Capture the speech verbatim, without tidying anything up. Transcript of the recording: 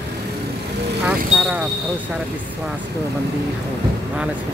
आस्था र भरोसा र विश्वासको मन्दिर हो महालक्ष्मी।